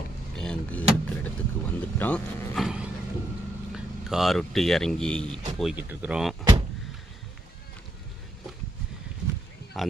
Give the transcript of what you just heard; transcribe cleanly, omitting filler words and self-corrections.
Tank இருக்கிற இடத்துக்கு வந்துட்டோம். கார் விட்டு இறங்கி போய்கிட்டு இருக்கிறோம்.